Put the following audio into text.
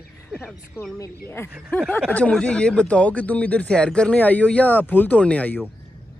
अब सुकून मिल गया। अच्छा, मुझे ये बताओ कि तुम इधर सैर करने आई हो या फूल तोड़ने आई हो?